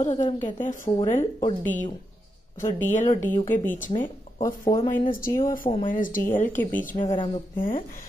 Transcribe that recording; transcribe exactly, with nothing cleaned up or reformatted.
और अगर हम कहते हैं फोर एल और D U, so D L और डी यू के बीच में और four minus D U और four minus D L के बीच में अगर हम रुकते हैं।